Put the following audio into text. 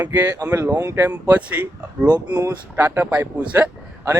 કે અમે long time પછી બ્લોગનું સ્ટાર્ટઅપ આપ્યું છે અને.